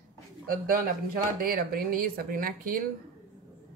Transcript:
Andando, abrindo geladeira, abrindo isso, abrindo aquilo.